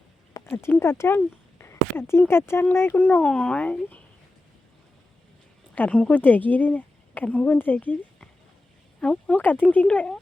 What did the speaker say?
กัดจริงกัดจัง กัดจริงกัดจังเลยคุณหน่อย กัดหูคุณเจกี้ดิเนี่ย กัดหูคุณเจกี้ดิ เอาเอากัดจริง ๆ ด้วย